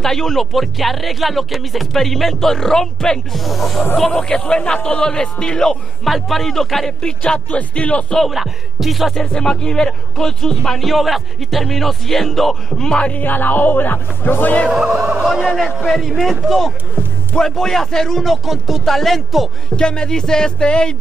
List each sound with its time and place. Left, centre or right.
0.0 s speech: centre
4.2 s speech: centre
6.0 s speech: centre
7.0 s speech: centre
8.2 s speech: centre
9.2 s speech: centre
12.8 s speech: left
13.2 s music: left
14.7 s speech: centre
15.5 s speech: centre
19.7 s speech: centre